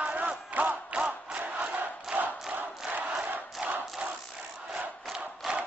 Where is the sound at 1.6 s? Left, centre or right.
Right.